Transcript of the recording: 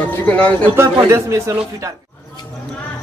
उत्तर प्रदेश में से लोग पिटा।